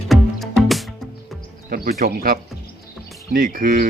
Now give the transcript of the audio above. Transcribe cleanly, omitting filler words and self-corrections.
ท่านผู้ชมครับ นี่คือ